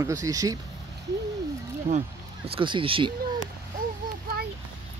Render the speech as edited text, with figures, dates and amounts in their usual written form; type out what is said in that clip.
Go see the sheep? Yeah. Come on, let's go see the sheep. No, over by.